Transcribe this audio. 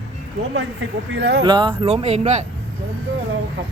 ล้มมา10 กว่าปีแล้ว เหรอล้มเองด้วย ล้มก็เราขับ